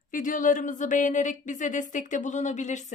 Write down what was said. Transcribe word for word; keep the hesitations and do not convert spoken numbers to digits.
Videolarımızı beğenerek bize destekte bulunabilirsiniz.